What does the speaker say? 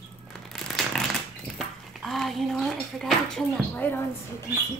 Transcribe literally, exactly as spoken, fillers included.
Ah, uh, you know what? I forgot to turn that light on so you can see.